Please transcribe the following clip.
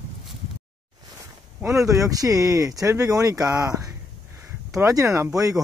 오늘도 역시 절벽에 오니까 도라지는 안 보이고.